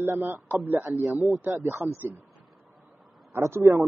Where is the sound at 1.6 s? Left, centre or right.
Right.